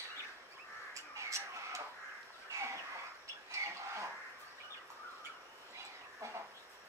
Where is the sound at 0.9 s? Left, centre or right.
Right.